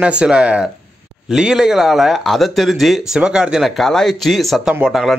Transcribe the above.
சில லீலைகளால் அதை தெரிஞ்சு சிவகார்த்திகேயனை கலாய்ச்சி சத்தம் போட்டாங்களா?